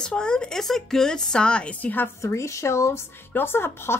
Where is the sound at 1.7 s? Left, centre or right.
Left.